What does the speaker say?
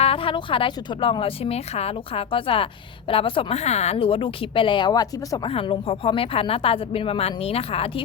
ถ้าลูกค้าได้ชุดทดลองแล้วใช่ไหมคะ ลูกค้าก็จะเวลาผสมอาหารหรือว่าดูคลิปไปแล้วอะที่ผสมอาหารลงพอพ่อแม่พันธุ์หน้าตาจะเป็นประมาณนี้นะคะที่